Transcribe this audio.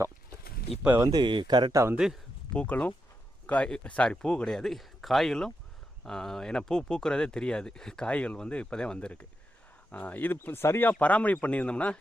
இப்போ வந்து கரெக்டாக வந்து பூக்களும் காய், சாரி பூ கிடையாது, காய்களும், ஏன்னா பூ பூக்கிறதே தெரியாது, காய்கள் வந்து இப்போ தான் வந்திருக்கு. இது சரியாக பராமரிப்பு பண்ணியிருந்தோம்னா.